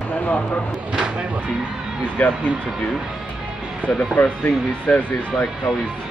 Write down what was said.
He's got interviewed. So the first thing he says is like how he's